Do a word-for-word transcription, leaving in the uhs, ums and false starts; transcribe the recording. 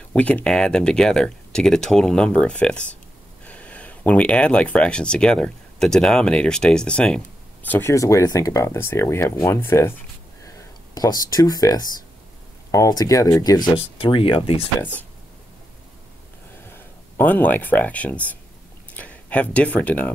We can add them together to get a total number of fifths. When we add like fractions together, the denominator stays the same. So here's a way to think about this here. We have one fifth plus two fifths all together gives us three of these fifths. Unlike fractions have different denominators.